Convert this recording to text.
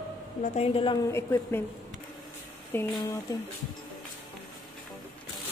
Wala tayong dalang equipment. Tingnan natin.